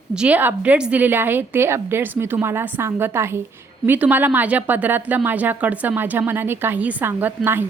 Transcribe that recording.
जे अपडेट्स दिलेले आहे ते अपडेट्स मी तुम्हाला सांगत आहे. मी तुम्हाला माझ्या पदरातलं, माझ्याकडचं, माझ्या मनाने काही सांगत नाही.